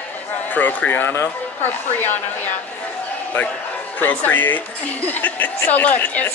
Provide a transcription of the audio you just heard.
Propriano? Propriano, yeah. Like procreate? So look, it